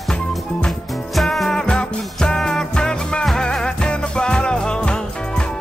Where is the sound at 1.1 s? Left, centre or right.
Centre.